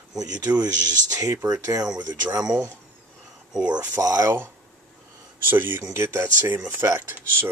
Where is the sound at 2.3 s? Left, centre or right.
Right.